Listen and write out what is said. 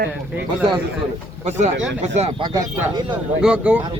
50 600 50 50 પાકા go go.